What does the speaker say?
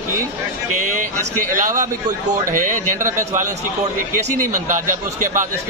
कि इसके अलावा भी कोई कोर्ट है, gender based violence की कोर्ट ये केस ही नहीं बनता जब उसके पास इसके।